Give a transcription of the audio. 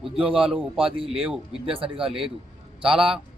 ఉద్యోగాలు, ఉపాధి లేవు, విద్య సరిగా లేదు. చాలా.